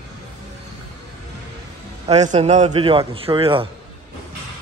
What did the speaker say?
I guess another video I can show you the